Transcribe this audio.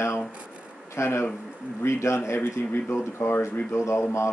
Down, kind of redone everything, rebuild the cars, rebuild all the models.